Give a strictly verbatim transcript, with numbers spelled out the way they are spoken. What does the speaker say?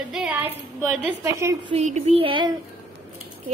आज birthday special treat भी है।